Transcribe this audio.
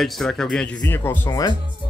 Será que alguém adivinha qual som é?